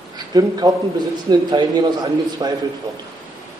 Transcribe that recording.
Stimmkarten besitzenden Teilnehmers angezweifelt wird.